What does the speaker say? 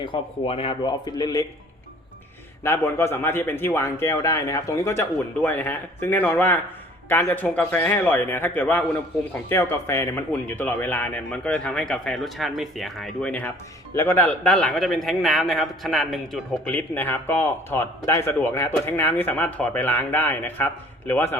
ครอบครัวนะครับหรือว่าออฟฟิศเล็กๆ ด้านบนก็สามารถที่จะเป็นที่วางแก้วได้นะครับ ตรงนี้ก็จะอุ่นด้วยนะฮะซึ่งแน่นอนว่าการจะชงกาแฟให้อร่อยเนี่ยถ้าเกิดว่าอุณหภูมิของแก้วกาแฟเนี่ยมันอุ่นอยู่ตลอดเวลาเนี่ยมันก็จะทำให้กาแฟรสชาติไม่เสียหายด้วยนะครับ แล้วก็ด้านหลังก็จะเป็นแท้งน้ำนะครับ ขนาด 1.6 ลิตรนะครับ ก็ถอดได้สะดวกนะฮะตัวแท้งน้ำนี้สามารถถอดไปล้างได้นะครับ หรือว่าสา